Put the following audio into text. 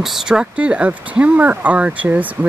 Constructed of timber arches.